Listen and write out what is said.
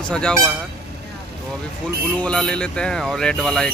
सजा हुआ है, तो अभी फुल ब्लू वाला ले लेते हैं और रेड वाला एक।